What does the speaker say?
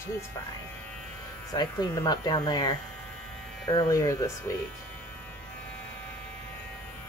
He's fine. So I cleaned him up down there earlier this week.